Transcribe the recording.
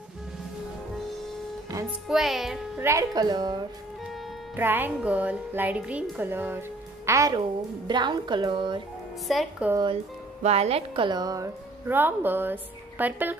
And square, red color, triangle, light green color, arrow, brown color, circle, violet color, rhombus, purple.